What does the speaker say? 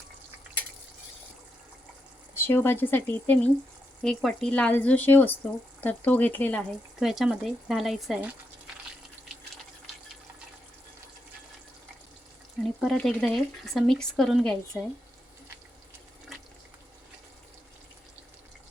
शेवभाजीसाठी इथे मी एक वाटी लाल जो शेव असतो तर तो घेतलेला आहे, तो याच्यामध्ये घालायचा आहे. आणि परत एकदा हे असं मिक्स करून घ्यायचं आहे.